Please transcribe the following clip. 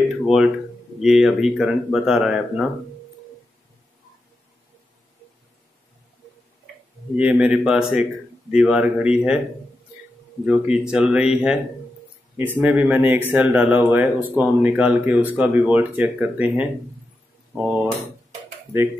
Volt ये अभी current बता रहा है अपना। ये मेरे पास एक दीवार घड़ी है जो कि चल रही है। इसमें भी मैंने एक सेल डाला हुआ है, उसको हम निकाल के उसका भी वोल्ट चेक करते हैं और देखते।